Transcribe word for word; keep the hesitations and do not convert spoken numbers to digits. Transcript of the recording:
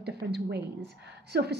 Different ways. So for